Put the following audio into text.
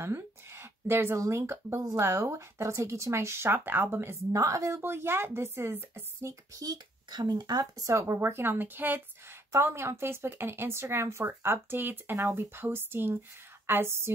There's a link below that'll take you to my shop. The album is not available yet. This is a sneak peek coming up. So we're working on the kits. Follow me on Facebook and Instagram for updates, and I'll be posting as soon.